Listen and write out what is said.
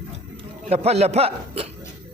လက်ဖက်လက်ဖက်။